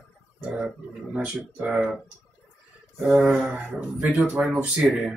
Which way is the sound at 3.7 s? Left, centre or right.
Centre.